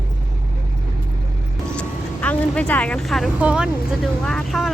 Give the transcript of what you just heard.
เอาเงินไปจ่ายกันค่ะทุกคน จะดูว่าเท่า